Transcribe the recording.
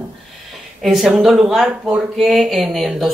En segundo lugar, porque en el